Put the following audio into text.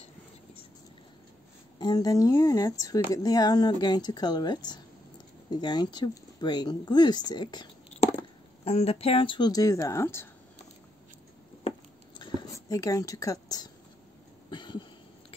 And the new unit, they are not going to color it. We're going to bring glue stick, and the parents will do that. They're going to cut.